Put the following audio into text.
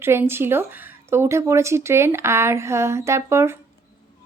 Train ছিল, তো উঠে পড়েছি ট্রেন। আর তারপর।